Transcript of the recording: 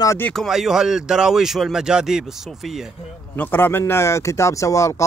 ناديكم أيها الدراويش والمجاذيب الصوفية، نقرأ منا كتاب سواء.